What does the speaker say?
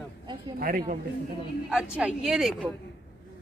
Firing competition. अच्छा ये देखो।